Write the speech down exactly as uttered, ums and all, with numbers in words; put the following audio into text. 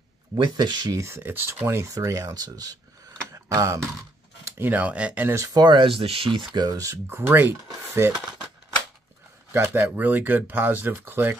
With the sheath, it's twenty-three ounces. Um, you know, and, and as far as the sheath goes, great fit. Got that really good positive click.